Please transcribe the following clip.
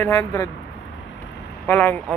700 pa lang.